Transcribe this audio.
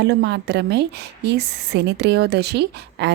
వాళ్ళు మాత్రమే ఈ శని త్రయోదశి.